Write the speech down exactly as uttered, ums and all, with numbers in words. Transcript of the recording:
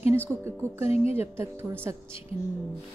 Chicken इसको cook करेंगे जब तक थोड़ा सा चिकन।